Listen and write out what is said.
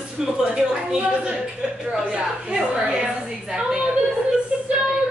Millennial I love it. Girl, yeah. This is perfect. This is the exact thing. Oh, this is so